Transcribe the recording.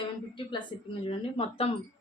750 plus shipping. చూడండి, మొత్తం.